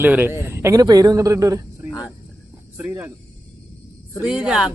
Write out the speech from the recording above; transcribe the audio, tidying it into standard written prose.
ഇവര് എങ്ങനെ പേര് നിങ്ങളുടെ രണ്ടുപേര്? ശ്രീരാഗ്.